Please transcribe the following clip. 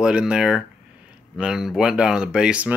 In there, and then went down to the basement.